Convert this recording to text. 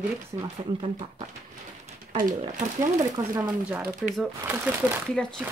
Dire che sono rimasta incantata. Allora, partiamo dalle cose da mangiare. Ho preso queste tortilla.